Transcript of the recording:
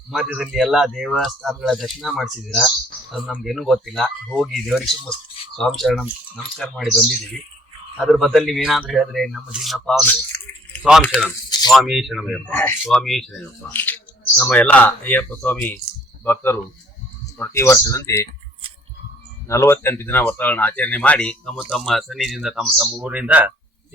ಮಧ್ಯದಲ್ಲಿ ಎಲ್ಲಾ ದೇವಸ್ಥಾನಗಳ ದರ್ಶನ ಮಾಡಿಸಿದೀರಾ. ಅದು ನಮ್ಗೇನು ಗೊತ್ತಿಲ್ಲ. ಹೋಗಿ ದೇವರಿಗೆ ಸುಮ್ಮ ಸ್ವಾಮಿ ಶರಣ ನಮಸ್ಕಾರ ಮಾಡಿ ಬಂದಿದ್ದೀವಿ. ಅದ್ರ ಬದಲು ನೀವೇನಾದ್ರೂ ಹೇಳಿದ್ರೆ ನಮ್ಮ ಜೀವನ ಪಾವನ. ಸ್ವಾಮಿ ಶರಣಂ, ಸ್ವಾಮಿ ಶರಣಮಯ್ಯಪ್ಪ, ಸ್ವಾಮಿ ಶರಣಯ್ಯಪ್ಪ. ನಮ್ಮ ಎಲ್ಲ ಅಯ್ಯಪ್ಪ ಸ್ವಾಮಿ ಭಕ್ತರು ಪ್ರತಿ ವರ್ಷದಂತೆ 48 ದಿನ ವ್ರತಗಳನ್ನು ಆಚರಣೆ ಮಾಡಿ ತಮ್ಮ ತಮ್ಮ ಸನ್ನಿಧಿಯಿಂದ, ತಮ್ಮ ತಮ್ಮ ಊರಿನಿಂದ.